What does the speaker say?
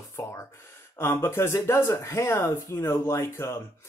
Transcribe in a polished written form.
Far, because it doesn't have, you know, like